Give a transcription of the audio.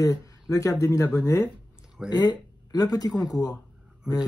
Le cap des 1000 abonnés et le petit concours. Mais